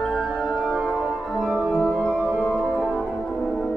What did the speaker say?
(no speech)